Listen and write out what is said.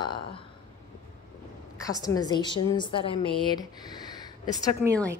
Customizations that I made. This took me like